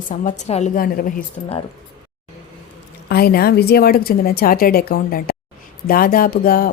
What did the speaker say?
సంవత్సరాలుగా నిర్వహిస్తున్నారు. ఆయన విజయవాడకు చెందిన చార్టర్డ్ అకౌంటెంట్. దాదాపుగా